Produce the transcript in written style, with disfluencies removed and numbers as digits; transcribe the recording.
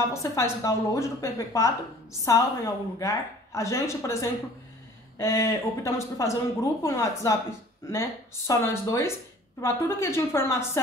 Você faz o download do PP4, salva em algum lugar. A gente, por exemplo, optamos por fazer um grupo no WhatsApp, né? Só nós dois, para tudo que é de informação.